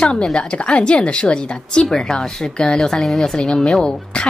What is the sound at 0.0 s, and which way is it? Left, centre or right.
A woman's voice, centre.